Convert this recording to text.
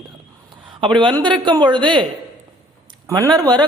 அப்படி வந்திருக்கும் பொழுது மன்னர் வர